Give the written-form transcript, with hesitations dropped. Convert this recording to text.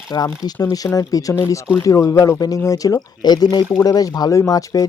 রামকৃষ্ণ মিশনের পেছনের স্কুলটি রবিবার ওপেনিং হয়েছিল। এদিন এই পুকুরে বেশ ভালোই মাছ পেয়েছে।